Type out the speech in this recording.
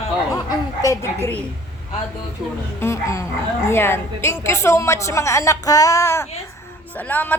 Pedigree. Adult. Yan. Thank you so much, mga anak ha. Yes po. Salamat.